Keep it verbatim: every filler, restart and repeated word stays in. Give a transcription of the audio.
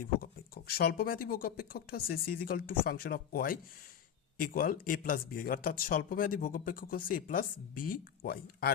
ভোগ অপেক্ষক। স্বল্পমেয়াদী ভোগ অপেক্ষকটা হচ্ছে C is equal to function of Y equal A plus B Y, অর্থাৎ স্বল্পমেয়াদী ভোগ অপেক্ষক হচ্ছে এ plus B Y. আর।